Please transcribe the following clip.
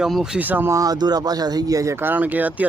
અમુક શીશામાં અધૂરા પાછા થઈ ગયા છે, કારણ કે અત્યારે.